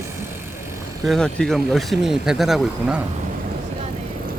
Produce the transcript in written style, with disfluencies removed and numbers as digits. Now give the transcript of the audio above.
그래서 지금 열심히 배달하고 있구나.